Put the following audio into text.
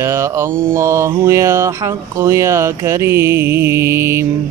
يا الله يا حق يا كريم.